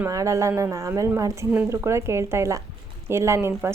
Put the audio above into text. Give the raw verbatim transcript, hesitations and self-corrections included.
ಮಾಡಲ್ಲ, ನಾನು ಆಮೇಲೆ ಮಾಡ್ತೀನಿ ಅಂದರೂ ಕೂಡ ಕೇಳ್ತಾ ಇಲ್ಲ. ಇಲ್ಲ, ನೀನು ಫಸ್ಟ್.